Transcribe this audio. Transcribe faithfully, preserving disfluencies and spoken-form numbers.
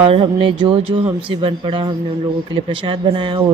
और हमने जो जो हमसे बन पड़ा हमने उन लोगों के लिए प्रसाद बनाया।